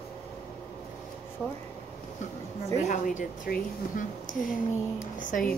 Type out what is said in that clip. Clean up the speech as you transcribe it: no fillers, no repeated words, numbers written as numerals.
4? Remember how we did 3? Mm-hmm. What do you mean? So you